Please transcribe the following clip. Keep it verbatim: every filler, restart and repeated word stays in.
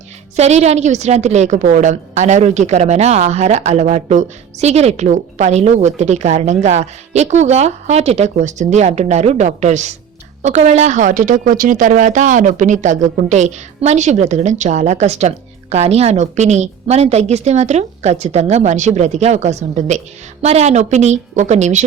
శరీరానికి విశ్రాంతి లేకపోవడం, అనారోగ్యకరమైన ఆహార అలవాట్లు, సిగరెట్లు, పనిలో ఒత్తిడి కారణంగా ఎక్కువగా హార్ట్ అటాక్ వస్తుంది అంటున్నారు డాక్టర్స్. ఒకవేళ హార్ట్ అటాక్ వచ్చిన తర్వాత ఆ నొప్పిని తగ్గకుంటే మనిషి బ్రతకడం చాలా కష్టం. కానీ ఆ నొప్పిని మనం తగ్గిస్తే మాత్రం ఖచ్చితంగా మనిషి బ్రతికే అవకాశం ఉంటుంది. మరి ఆ నొప్పిని ఒక నిమిషం.